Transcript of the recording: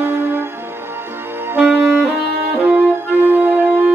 (no speech)